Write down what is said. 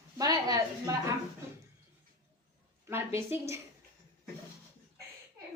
মানে বেছিক।